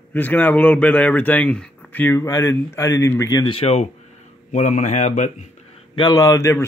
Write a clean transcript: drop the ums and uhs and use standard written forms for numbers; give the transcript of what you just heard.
Just gonna have a little bit of everything. I didn't even begin to show what I'm gonna have, but got a lot of different